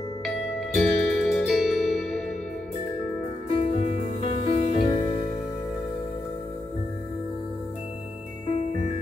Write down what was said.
(no speech)